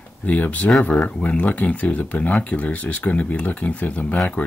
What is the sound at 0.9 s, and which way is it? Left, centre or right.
Speech, centre.